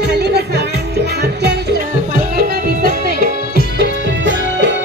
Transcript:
खाली बसा, मागच्या पालकांना दिसत नाही.